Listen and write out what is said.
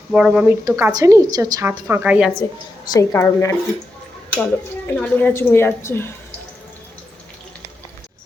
বড় মামির তো কাছে নেই, ছাদ ফাঁকাই আছে, সেই কারণে আর কি। চলো, আলু ভাজা চুমে যাচ্ছে।